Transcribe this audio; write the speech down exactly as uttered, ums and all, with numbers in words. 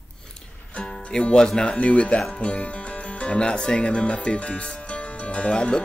It was not new at that point. I'm not saying I'm in my fifties, although I look